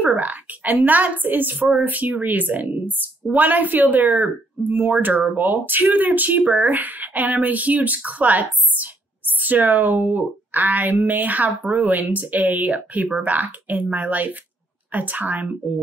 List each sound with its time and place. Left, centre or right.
0.0 s a woman's voice: right